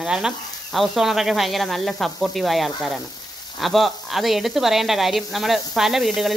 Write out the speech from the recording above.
കാരണം ഹൗസ് ഓണറൊക്കെ ഭയങ്കര നല്ല സപ്പോർട്ടീവായ ആൾക്കാരാണ്. അപ്പോൾ അത് എടുത്തു പറയേണ്ട കാര്യം, നമ്മൾ പല വീടുകളിൽ.